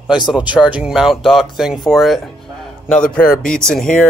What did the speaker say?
Nice little charging mount dock thing for it. Another pair of Beats in here.